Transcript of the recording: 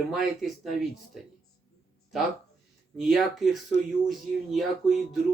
Тримайтесь на відстані. Так? Ніяких союзів, ніякої дружби.